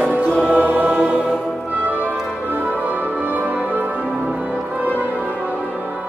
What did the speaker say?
Ancora.